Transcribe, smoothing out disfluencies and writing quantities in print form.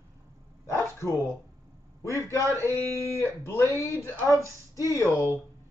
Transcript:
That's cool. We've got a Blades of Steel.